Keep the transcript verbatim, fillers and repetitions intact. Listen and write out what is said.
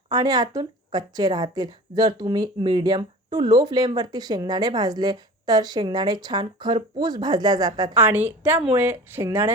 आणि आतून कच्चे राहतील. जर तुम्ही medium to low फ्लेमवरती शेंगदाणे भाजले तर शेंगदाणे छान खरपूस भाजल्या जातात आणि त्यामुळे शेंगदाणे.